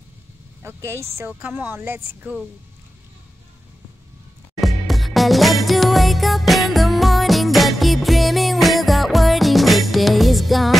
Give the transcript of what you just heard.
Okay, so come on, let's go. I love to wake up in the morning, but keep dreaming without warning. The day is gone.